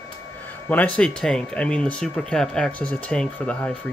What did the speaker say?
When I say tank, I mean the supercap acts as a tank for the high frequency.